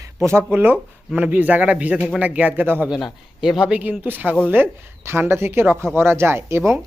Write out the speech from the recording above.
প্রসাব করলেও মানে জায়গাটা ভিজে থাকবে না, গ্যাদ গ্যাদা হবে না। এভাবে কিন্তু ছাগলদের ঠান্ডা থেকে রক্ষা করা যায়। এবং